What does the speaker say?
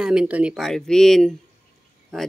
Namin to ni Parvin.